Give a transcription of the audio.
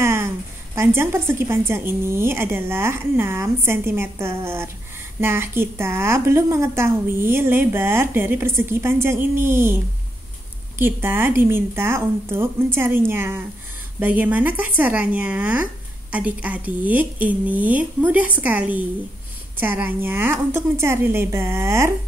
Panjang persegi panjang ini adalah 6 cm. Nah, kita belum mengetahui lebar dari persegi panjang ini. Kita diminta untuk mencarinya. Bagaimanakah caranya? Adik-adik, ini mudah sekali. Caranya untuk mencari lebar,